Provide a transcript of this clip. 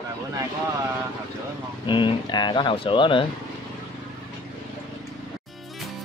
Bữa nay có hàu sữa ngon. Ừ, à có hàu sữa nữa.